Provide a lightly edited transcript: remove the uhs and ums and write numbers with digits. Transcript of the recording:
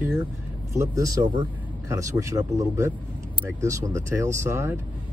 Here, flip this over, kind of switch it up a little bit, make this one the tail side.